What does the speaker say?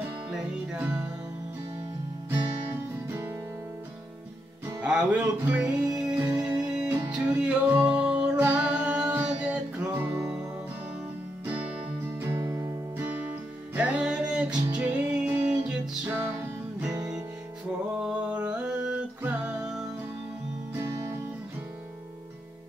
Lay down. I will cling to the old rugged cross and exchange it someday for a crown.